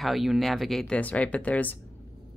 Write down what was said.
How you navigate this, right? But there's